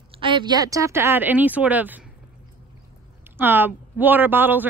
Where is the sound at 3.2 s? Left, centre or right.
Centre.